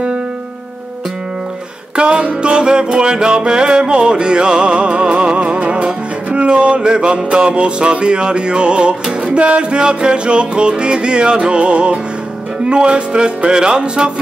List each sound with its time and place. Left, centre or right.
2.0 s music: right